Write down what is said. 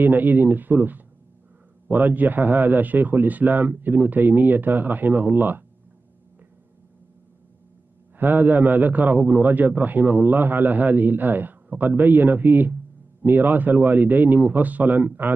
حينئذ الثلث. ورجح هذا شيخ الإسلام ابن تيمية رحمه الله. هذا ما ذكره ابن رجب رحمه الله على هذه الآية، وقد بين فيه ميراث الوالدين مفصلا.